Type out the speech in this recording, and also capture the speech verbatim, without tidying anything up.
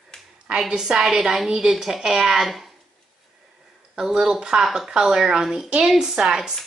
I decided I needed to add a little pop of color on the insides.